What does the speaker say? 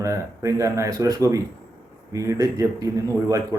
നമ്മുടെ പ്രിയങ്കാരനായ സുരേഷ് ഗോപി വീട് ജപ്തിയിൽ നിന്ന് ഒഴിവാക്കി.